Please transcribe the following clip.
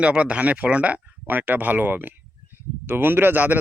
আপনার ধানের ফলনটা অনেকটা ভালো হবে। তো বন্ধুরা, যাদের